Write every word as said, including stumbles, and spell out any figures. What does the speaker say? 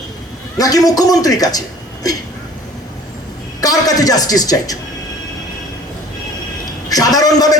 নাকি মুখ্যমন্ত্রীর কাছে? কার কাছে জাস্টিস চাইছো? সাধারণভাবে।